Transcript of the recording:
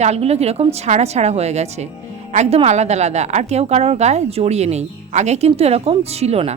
ডালগুলো কীরকম ছাড়া ছাড়া হয়ে গেছে, একদম আলাদা আলাদা, আর কেউ কারোর গায়ে জড়িয়ে নেই। আগে কিন্তু এরকম ছিল না।